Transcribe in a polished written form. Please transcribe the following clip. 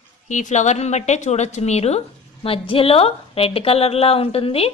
ఈ ఫ్లవర్ని బట్టే చూడొచ్చు మీరు, మధ్యలో రెడ్ కలర్లా ఉంటుంది.